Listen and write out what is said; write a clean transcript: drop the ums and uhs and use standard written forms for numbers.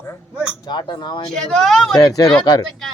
ஏதோ ஒரு சரி, சரி, உக்காரு.